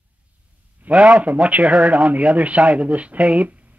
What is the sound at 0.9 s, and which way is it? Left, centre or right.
Speech, right.